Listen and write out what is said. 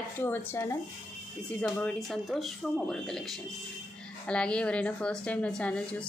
To our channel. This is Amaraveni Santosh from Amara Collections. అలాగే ఎవరైనా first time నా channel చూస్తే